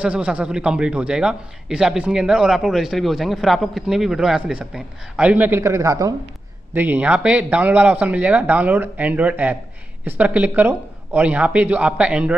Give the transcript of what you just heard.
वो successfully complete हो जाएगा इस एप्लीकेशन के अंदर और आप लोग रजिस्टर भी हो जाएंगे। फिर आप लोग कितने भी विड्रॉ यहाँ से ले सकते हैं। अभी मैं क्लिक करके दिखाता हूँ। देखिए यहाँ पे डाउनलोड वाला ऑप्शन मिल जाएगा, download Android app, इस पर क्लिक करो और यहाँ पे जो आपका एंड्रॉयड